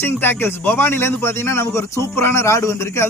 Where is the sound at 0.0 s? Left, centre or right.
Left.